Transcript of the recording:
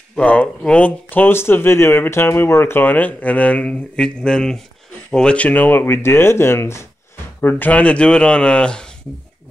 Well, we'll post a video every time we work on it, and then we'll let you know what we did. And we're trying to do it on a